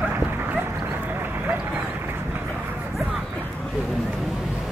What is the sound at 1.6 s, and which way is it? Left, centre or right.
Vehicle, right.